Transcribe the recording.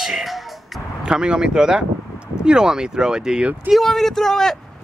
Carmen, you want me to throw that? You don't want me to throw it, do you? Do you want me to throw it?